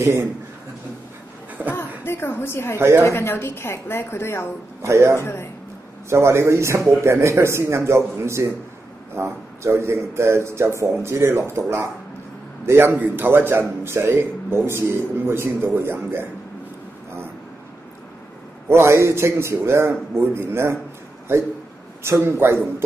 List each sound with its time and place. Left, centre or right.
0.0 s speech: right
1.7 s a sound: left
3.0 s speech: left
4.8 s speech: right
5.2 s speech: left
6.0 s a man's voice: right
18.7 s a man's voice: right
22.2 s a man's voice: right